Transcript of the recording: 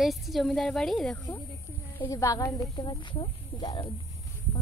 এসেছি জমিদার বাড়ি, দেখো এই যে বাগান দেখতে পাচ্ছ। দাঁড়াও।